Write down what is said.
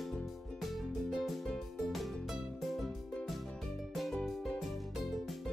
(no speech)